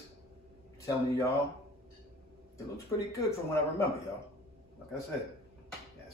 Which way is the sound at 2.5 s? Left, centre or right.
Centre.